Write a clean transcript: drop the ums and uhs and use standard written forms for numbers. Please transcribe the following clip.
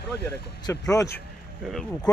Prođe, rekao. Će proći. U